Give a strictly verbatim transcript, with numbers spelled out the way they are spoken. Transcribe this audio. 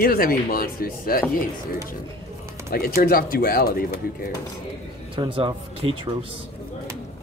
He doesn't have any monsters set. He ain't searching. Like, it turns off duality, but who cares? Turns off Katros.